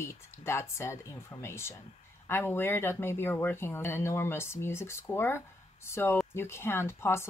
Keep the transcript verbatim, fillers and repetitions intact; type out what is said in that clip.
That said information. I'm aware that maybe you're working on an enormous music score, so you can't possibly